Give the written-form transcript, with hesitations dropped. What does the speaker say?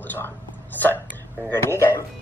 The time. So, we're going to go new game.